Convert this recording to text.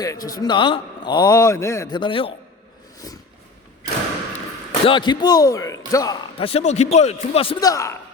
좋습니다. 아, 네, 대단해요. 자, 깃볼. 자, 다시 한번 깃볼 주고받습니다.